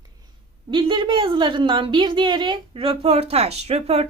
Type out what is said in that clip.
Bildirme yazılarından bir diğeri röportaj.